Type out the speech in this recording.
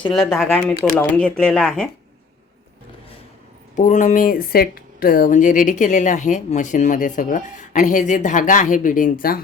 मशीनला धागा आहे, मी तो लावून घेतलेला आहे. पूर्ण मी सेट म्हणजे रेडी केलेलं आहे मशीनमध्ये सगळं. आणि हे जे धागा आहे बिडिंगचा.